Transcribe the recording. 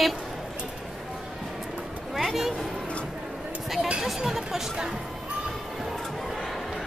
Ready? It's like I just want to push them.